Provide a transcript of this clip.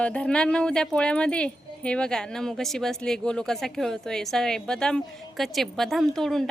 धरणार ना उद्या पोळ्यामध्ये? हे बघा, नमू कशी बसली, गोलू कसा खेळतोय. सगळे बदाम, कच्चे बदाम तोडून.